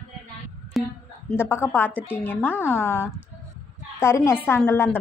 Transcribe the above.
இந்த பக்கம் பார்த்துட்டிங்கன்னா தறி நெசாங்கல்ல அந்த.